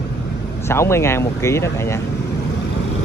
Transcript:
60.000 một ký đó cả nhà.